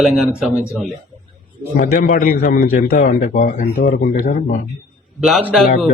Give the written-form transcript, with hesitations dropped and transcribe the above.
తెలంగాణకు సంబంధించిన వాళ్ళే. మద్యం బాటిల్కి సంబంధించి ఎంత, అంటే ఎంత వరకు ఉంటాయి sir? Black dog.